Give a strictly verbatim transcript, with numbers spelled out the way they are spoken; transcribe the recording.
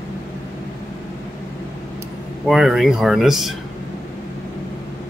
Wiring harness.